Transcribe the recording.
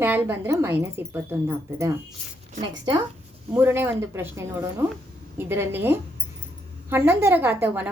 ಮ್ಯಾಲೆ ಬಂದ್ರೆ -21 ಆಗ್ತದೆ. ನೆಕ್ಸ್ಟ್ ಮೂರನೇ ಒಂದು ಪ್ರಶ್ನೆ ನೋಡೋಣ. ಇದರಲ್ಲಿ 11ರ ಘಾತ 1.